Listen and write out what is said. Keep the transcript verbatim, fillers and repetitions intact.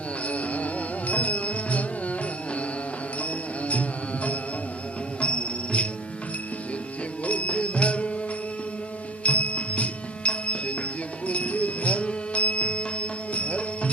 सिद्धि बुद्धि धर्म, सिद्धि बुद्धि धर्म। धर्म।